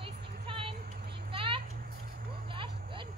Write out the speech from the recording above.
Wasting time, lean back. Oh gosh, good.